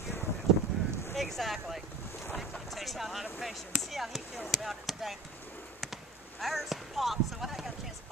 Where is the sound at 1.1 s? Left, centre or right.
Centre.